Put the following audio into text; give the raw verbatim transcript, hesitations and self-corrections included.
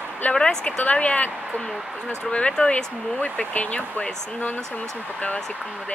La verdad es que todavía, como pues, nuestro bebé todavía es muy pequeño, pues no nos hemos enfocado así como de